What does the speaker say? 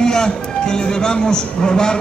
Que le debamos robar.